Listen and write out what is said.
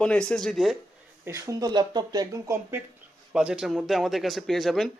SSD দিয়ে এই সুন্দর ল্যাপটপটি একদম কম্প্যাক্ট বাজেটের মধ্যে আমাদের কাছে পেয়ে যাবেন।